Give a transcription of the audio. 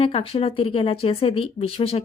కక్షలో తిరిగేలా చేసేది విశ్వశక్తి.